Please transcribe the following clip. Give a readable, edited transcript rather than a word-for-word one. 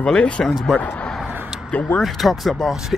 Revelations, but the word talks about